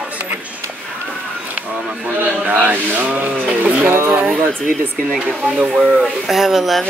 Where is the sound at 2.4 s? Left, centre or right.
Right.